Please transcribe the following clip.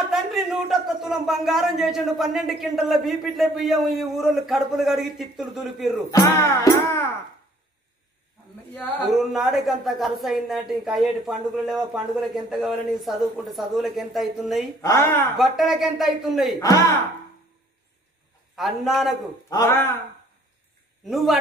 తండ్రి 101 తులం బంగారం చేసిండు. 12 క్వింటల్ల బీపిట్ల బియ్యం ఈ ఊరోళ్ళు కడుపులు కడిగి తిత్తులు దులిపిర్రు. ఊరున్నాడికంత ఖర్చు అయిందంటే ఇంకా అయ్యేటి పండుగలు లేవా? పండుగలకు ఎంత కావాలని చదువుకుంటే చదువులకు ఎంత అవుతున్నాయి, బట్టలకు ఎంత అవుతున్నాయి? అన్నానకు నువ్వు.